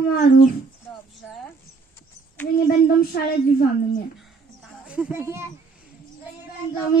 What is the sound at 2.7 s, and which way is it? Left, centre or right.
Speech, left.